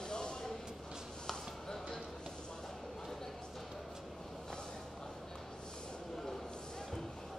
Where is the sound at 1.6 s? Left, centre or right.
Centre.